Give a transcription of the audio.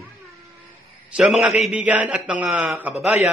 So mga kaibigan at mga kababayan,